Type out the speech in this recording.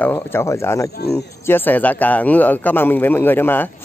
Cháu hỏi giá, nó chia sẻ giá cả ngựa Cao Bằng mình với mọi người đó mà.